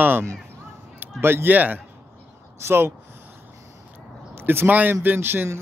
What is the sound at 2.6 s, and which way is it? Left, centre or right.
Speech, right.